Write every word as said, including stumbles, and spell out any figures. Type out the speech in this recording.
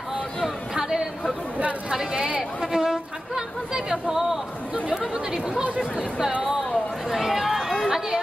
어, 좀 다른 걸그룹과는 다르게 dark한 컨셉이어서 좀 여러분들이 무서우실 수도 있어요. 아니에요?